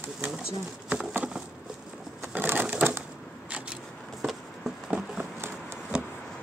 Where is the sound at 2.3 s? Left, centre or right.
Right.